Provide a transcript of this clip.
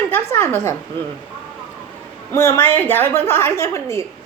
กลับซ่านมาสั่น มื้อใหม่อยากไปเบิ่งโทรทัศน์เฮือนเพิ่นอีก